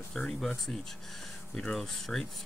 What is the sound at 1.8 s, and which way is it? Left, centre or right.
Speech, centre.